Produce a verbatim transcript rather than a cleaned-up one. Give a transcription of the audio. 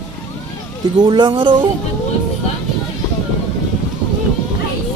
Tigulang araw.